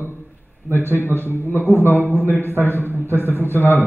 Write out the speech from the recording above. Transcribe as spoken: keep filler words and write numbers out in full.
Najczęściej, znaczy, no główną, głównymi testami są testy funkcjonalne.